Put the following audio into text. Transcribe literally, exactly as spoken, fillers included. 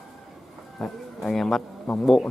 Đấy, anh em bắt bằng bộ.